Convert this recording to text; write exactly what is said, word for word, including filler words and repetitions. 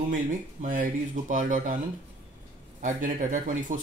Mail me. My I D is gopal dot anand at the rate adda twenty-four.